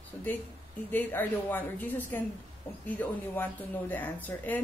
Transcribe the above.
So they are the one, or Jesus can be the only one to know the answer. And